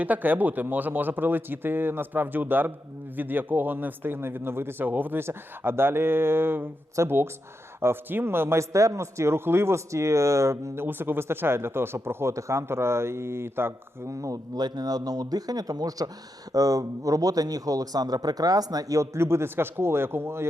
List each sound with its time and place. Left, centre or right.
0.0 s speech: right
14.1 s a man's voice: right